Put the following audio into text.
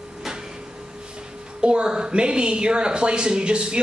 Or maybe you're in a place and you just feel